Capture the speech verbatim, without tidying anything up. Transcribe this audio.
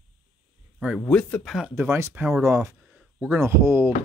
All right, with the device powered off, we're gonna hold